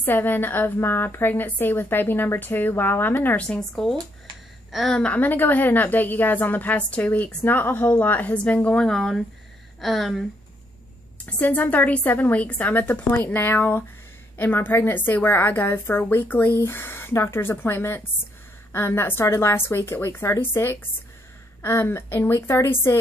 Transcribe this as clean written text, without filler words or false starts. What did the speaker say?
7 of my pregnancy with baby number 2 while I'm in nursing school. I'm going to go ahead and update you guys on the past 2 weeks. Not a whole lot has been going on. Since I'm 37 weeks, I'm at the point now in my pregnancy where I go for weekly doctor's appointments. That started last week at week 36. In week 36,